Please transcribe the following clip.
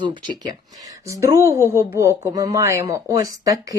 Зубчики. З другого боку ми маємо ось такий.